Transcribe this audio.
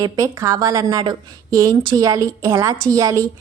రేపే కావాలన్నాడు. ఏం చెయ్యాలి, ఎలా చెయ్యాలి?